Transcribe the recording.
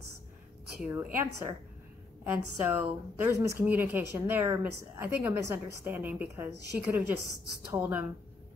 To answer. And so there's miscommunication there, I think a misunderstanding, because she could have just told him,